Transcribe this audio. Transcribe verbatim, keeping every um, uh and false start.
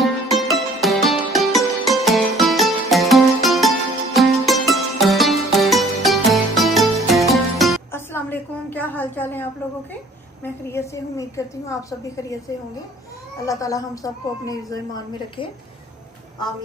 अस्सलाम वालेकुम, क्या हाल चाल है आप लोगों के? मैं खैरियत से हूँ, उम्मीद करती हूँ आप सब भी खैरियत से होंगे। अल्लाह ताला हम सबको अपने हिफ्ज़ ईमान में रखे, आमीन।